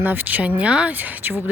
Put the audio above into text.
Навчання, чи ви будете